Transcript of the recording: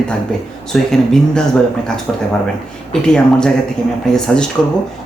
থাকবে। সো এখানে বিন্দাসভাবে আপনি কাজ করতে পারবেন। এটাই আমার জায়গা থেকে আমি আপনাকে সাজেস্ট করব।